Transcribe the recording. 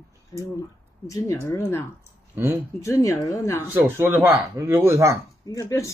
哎呦我妈！你指你儿子呢？嗯，你指你儿子呢？是我说这话，约会烫。你可别。